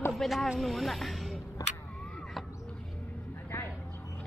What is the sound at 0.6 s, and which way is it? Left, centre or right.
Speech, centre.